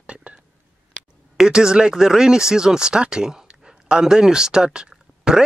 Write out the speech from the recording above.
It is like the rainy season starting, and then you start praying.